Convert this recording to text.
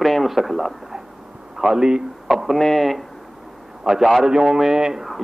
प्रेम सखलाता है। खाली अपने आचार्यों में।